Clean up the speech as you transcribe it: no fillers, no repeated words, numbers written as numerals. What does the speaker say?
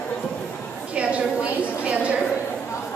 Canter, please, canter.